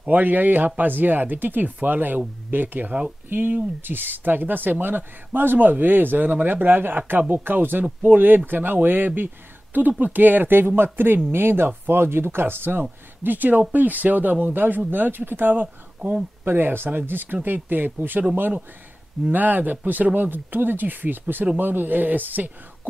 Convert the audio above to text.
Olha aí, rapaziada, aqui quem fala é o Becker Hall e o destaque da semana, mais uma vez, a Ana Maria Braga acabou causando polêmica na web, tudo porque ela teve uma tremenda falta de educação de tirar o pincel da mão da ajudante porque estava com pressa. Ela disse que não tem tempo. O ser humano, nada, para o ser humano tudo é difícil, para o ser humano.